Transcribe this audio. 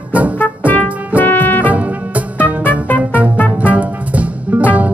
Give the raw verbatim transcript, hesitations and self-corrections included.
(no speech)